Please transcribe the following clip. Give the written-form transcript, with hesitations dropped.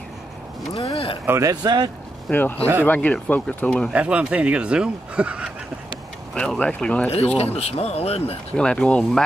Yeah. Oh, that side? Yeah, let me see if I can get it focused. Hold on. That's what I'm saying. You got to zoom? Well, it's actually going to have to go on. It is kind of small, isn't it? We're going to have to go on.